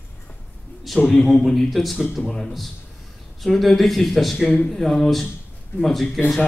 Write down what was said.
商品本部に行って作ってもらいます。それでできてきた試験実験車。